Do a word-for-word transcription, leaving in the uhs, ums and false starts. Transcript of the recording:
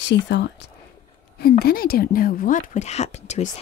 She thought, and then I don't know what would happen to his.